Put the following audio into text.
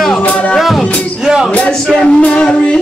Let's get married.